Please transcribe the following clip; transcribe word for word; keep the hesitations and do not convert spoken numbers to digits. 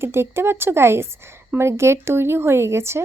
দেখতে পাচ্ছ গাইস, মানে গেট তৈরি হয়ে গেছে।